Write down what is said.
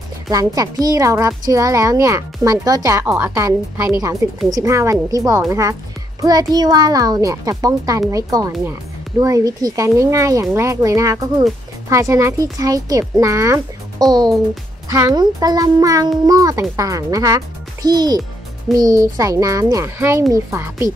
หลังจากที่เรารับเชื้อแล้วเนี่ยมันก็จะออกอาการภายใน 30-15 วันอย่างที่บอกนะคะ เพื่อที่ว่าเราเนี่ยจะป้องกันไว้ก่อนเนี่ยด้วยวิธีการง่ายๆอย่างแรกเลยนะคะ ก็คือภาชนะที่ใช้เก็บน้ำโอ่งถังกะละมังหม้อต่างๆนะคะ ที่มีใส่น้ำเนี่ยให้มีฝาปิด